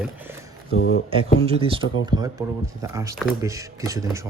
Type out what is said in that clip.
তো এখন যদি স্টক আউট হয়, পরবর্তীতে আসতেও বেশ কিছুদিন সময়।